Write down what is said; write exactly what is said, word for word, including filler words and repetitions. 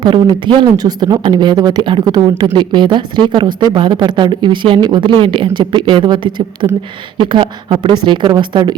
పరువుని తీయాలని చూస్తున్నావు అని వేదవతి అడుగుతూ ఉంటుంది. వేద, శ్రీకర్ వస్తే బాధపడతాడు, ఈ విషయాన్ని వదిలేయండి అని చెప్పి వేదవతి చెప్తుంది. ఇక అప్పుడే శ్రీకర్ వస్తాడు.